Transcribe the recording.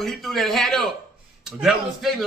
He threw that hat up. That was the signal.